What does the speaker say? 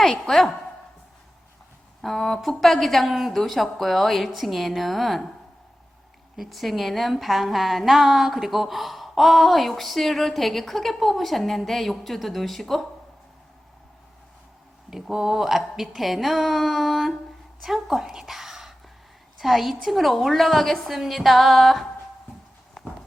있고요. 붙박이장 놓으셨고요. 1층에는 방 하나, 그리고 욕실을 되게 크게 뽑으셨는데 욕조도 놓으시고, 그리고 앞 밑에는 창고입니다. 자, 2층으로 올라가겠습니다.